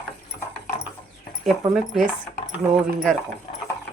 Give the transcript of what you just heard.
எப்போவுமே ஃபேஸ் க்ளோவிங்காக இருக்கும்.